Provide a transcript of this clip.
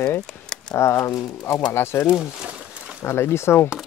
Thế ông bảo là sẽ lấy đi sau.